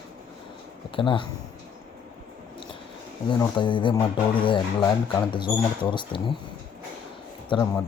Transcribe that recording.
ಓಕೆನಾ? ಇದೇ ನೋಡ್ತಾ ಇದ್ದೀವಿ, ಇದೇ ಮಡ್ ರೋಡ್ ಇದೆ, ಲ್ಯಾಂಡ್ ಕಾಣುತ್ತೆ. ಝೂಮ್ ಮಾಡಿ ತೋರಿಸ್ತೀನಿ. ಈ ಥರ ಮಡ್.